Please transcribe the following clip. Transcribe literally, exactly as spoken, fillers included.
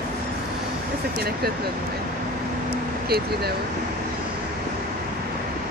Össze kéne kötnöd majd a két videót.